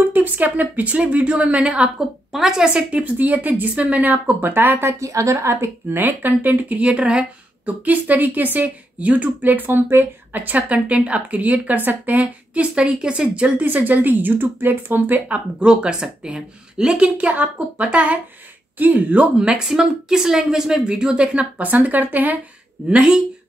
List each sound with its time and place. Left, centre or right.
0.1 s a woman's voice: right
2.0 s a woman's voice: centre
2.6 s speech: right
4.9 s a woman's voice: right
5.9 s speech: right
7.6 s speech: right
13.6 s speech: right
15.7 s a woman's voice: centre
19.3 s a woman's voice: centre; by 22.4 s right
22.8 s speech: centre